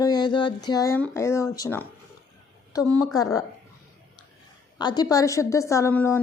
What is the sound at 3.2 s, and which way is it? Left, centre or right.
Speech, centre.